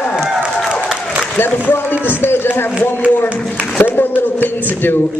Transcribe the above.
Now before I leave the stage, I have one more little thing to do.